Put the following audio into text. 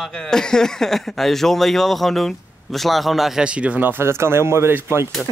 Nou, John, weet je wat we gewoon doen? We slaan gewoon de agressie ervan af. En dat kan heel mooi bij deze plantjes.